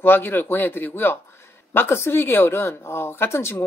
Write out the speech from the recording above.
구하기를 권해드리고요. 마크 3 계열은 같은 진공.